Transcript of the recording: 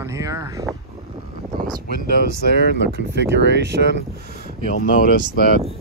Here, those windows there and the configuration, you'll notice that